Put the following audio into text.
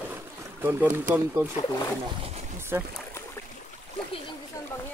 Don't, don't, don't, don't show now. Yes, sir.